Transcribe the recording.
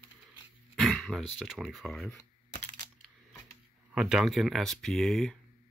That is to 25. A Duncan SPA.